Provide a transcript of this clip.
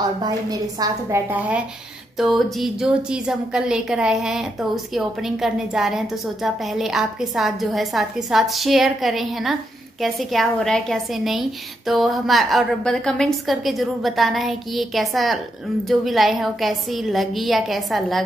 और भाई मेरे साथ बैठा है। तो जी जो चीज़ हम कल लेकर आए हैं तो उसकी ओपनिंग करने जा रहे हैं, तो सोचा पहले आपके साथ जो है साथ के साथ शेयर करें, है ना, कैसे क्या हो रहा है कैसे नहीं। तो हमारा और कमेंट्स करके ज़रूर बताना है कि ये कैसा जो भी लाए हैं वो कैसी लगी या कैसा लग।